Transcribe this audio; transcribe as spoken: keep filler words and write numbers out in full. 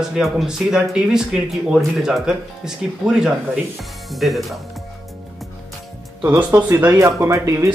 इसलिए आपको मैं सीधा टीवी स्क्रीन की ओर ही ले जाकर इसकी पूरी जानकारी दे देता हूं। तो दोस्तों सीधा ही आपको मैं टीवी।